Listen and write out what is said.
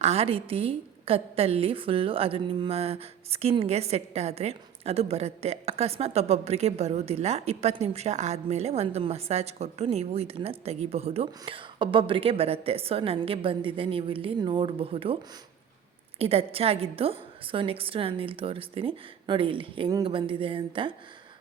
ಆ ರೀತಿ ಕತ್ತಲ್ಲಿ ಫುಲ್ಲು ಅದು ನಿಮ್ಮ ಸ್ಕಿನ್ಗೆ ಸೆಟ್ ಆದರೆ ಅದು ಬರುತ್ತೆ. ಅಕಸ್ಮಾತ್ ಒಬ್ಬೊಬ್ಬರಿಗೆ ಬರೋದಿಲ್ಲ. 20 ನಿಮಿಷ ಆದಮೇಲೆ ಒಂದು ಮಸಾಜ್ ಕೊಟ್ಟು ನೀವು ಇದನ್ನು ತೆಗಿಬಹುದು. ಒಬ್ಬೊಬ್ಬರಿಗೆ ಬರುತ್ತೆ. ಸೊ ನನಗೆ ಬಂದಿದೆ, ನೀವು ಇಲ್ಲಿ ನೋಡಬಹುದು. ಇದು ಹಚ್ಚಾಗಿದ್ದು. ಸೊ ನೆಕ್ಸ್ಟ್ ನಾನು ಇಲ್ಲಿ ತೋರಿಸ್ತೀನಿ ನೋಡಿ, ಇಲ್ಲಿ ಹೆಂಗೆ ಬಂದಿದೆ ಅಂತ.